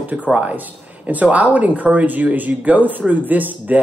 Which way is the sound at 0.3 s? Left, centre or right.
Right.